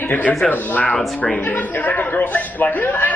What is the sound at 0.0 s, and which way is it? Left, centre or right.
A man's voice, left.